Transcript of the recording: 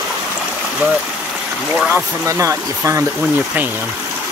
But more often than not, you find it when you pan.